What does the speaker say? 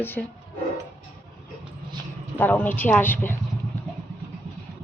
দাঁড়াও, মিঠি আসবে।